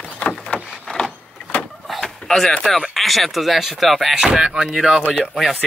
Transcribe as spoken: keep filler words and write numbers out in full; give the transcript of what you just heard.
Azért tegnap esett az eső tegnap este annyira, hogy olyan szép.